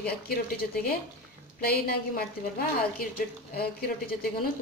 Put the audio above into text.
ಅಕ್ಕಿ ರೊಟ್ಟಿ ಜೊತೆಗೆ ಪ್ಲೈನಾಗಿ ಮಾಡ್ತೀವಲ್ವ, ಅಕ್ಕಿ ರೊಟ್ಟಿ ಜೊತೆಗೂ.